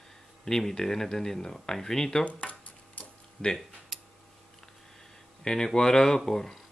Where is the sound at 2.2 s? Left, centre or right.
Left.